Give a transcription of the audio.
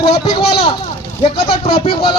ट्रॉफिकवाला, एखादा ट्रॉफिकवाला.